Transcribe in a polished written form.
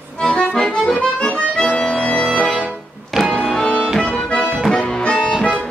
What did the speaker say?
(no speech)